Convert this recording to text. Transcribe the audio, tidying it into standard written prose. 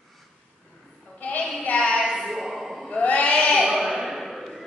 Okay, you guys. Good.